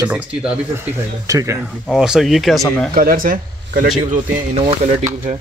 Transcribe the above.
60 था, अभी 55 है। ठीक है। और सर ये क्या समय है? कलर्स हैं, कलर ट्यूब्स होती हैं, Innova colour tube है।